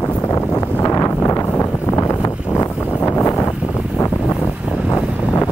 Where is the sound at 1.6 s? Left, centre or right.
Left.